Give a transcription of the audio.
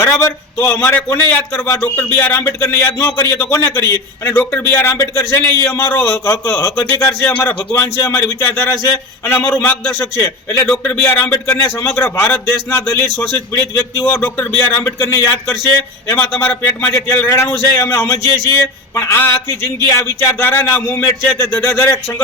બરાબર? તો અમારે કોને યાદ કરવા? ડોક્ટર BR આંબેડકરને યાદ ન કરીએ તો કોને કરીએ? અને doctor BR Ambedkar છે ને, એ અમારો હક અધિકાર છે, અમારા ભગવાન છે, અમારી વિચારધારા છે અને અમારું માર્ગદર્શક છે. એટલે ડોક્ટર BR આંબેડકરને સમગ્ર ભારત દેશના દલિત, શોષિત, પીડિત વ્યક્તિઓ ડોક્ટર BR આંબેડકરને યાદ કરશે. એમાં તમારા પેટમાં જે તેલ રેડાણું છે એ અમે સમજીએ છીએ, પણ આ આખી જિંદગી આ વિચારધારાના મુવમેન્ટ છે તે દરેક સંગઠન.